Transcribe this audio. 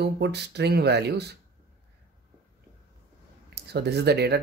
To put string values. So this is the data.